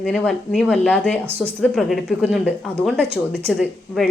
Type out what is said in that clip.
നീ വല്ലാതെ അസ്വസ്ഥത പ്രകടിപ്പിക്കുന്നുണ്ട്, അതുകൊണ്ടാണ് ചോദിച്ചത്.